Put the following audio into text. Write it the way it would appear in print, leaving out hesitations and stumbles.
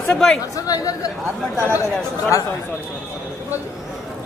भाई। हाथ मत डाला कर यार। Sorry sorry sorry.